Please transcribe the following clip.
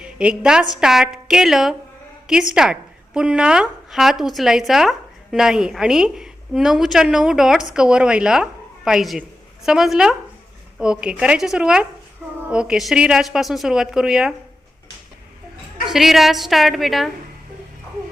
एकदा स्टार्ट केलं की स्टार्ट, पुन्हा हात उचलायचा नाही आणि 9च्या 9 डॉट्स कवर व्हायला पाहिजेत. समजलं? ओके, करायची सुरुवात? ओके, श्रीराजपासून सुरुवात करूया. श्रीराज, स्टार्ट बेटा.